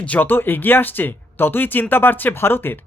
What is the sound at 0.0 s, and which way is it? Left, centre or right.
Speech, left.